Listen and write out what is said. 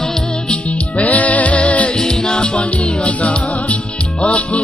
Mgbe ị na-akpọ ndị ọzọ oku.